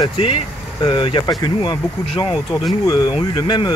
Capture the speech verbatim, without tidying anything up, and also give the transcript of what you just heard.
Il n'y a pas que nous, hein, beaucoup de gens autour de nous euh, ont eu le même.